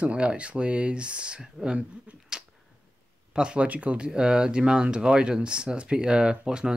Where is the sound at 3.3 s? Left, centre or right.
Centre.